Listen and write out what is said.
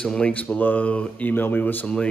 Some links below. Email me with some links.